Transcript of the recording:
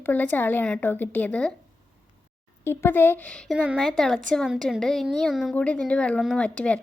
ഉള്ള ചാളയാണ് കേട്ടോ കിട്ടിയത്. ഇപ്പോൾ ദേ ഇത് നന്നായി തിളച്ച് വന്നിട്ടുണ്ട്. ഇനി ഒന്നും കൂടി ഇതിന്റെ വെള്ളം ഒന്ന് വറ്റി വരട്ടെ.